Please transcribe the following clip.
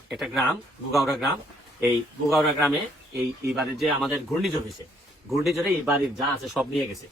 একটা গ্রাম, গোগাউড়া গ্রাম। এই গোগাউড়া গ্রামে এইবারে যে আমাদের ঘূর্ণিঝড় হয়েছে, ঘূর্ণিঝড়ে এই বাড়ির যা আছে সব নিয়ে গেছে।